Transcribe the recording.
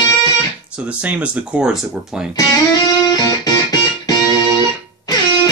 So the same as the chords that we're playing.